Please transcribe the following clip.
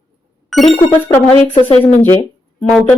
पुढील खूपच प्रभावी एक्सरसाइज म्हणजे माउंटन.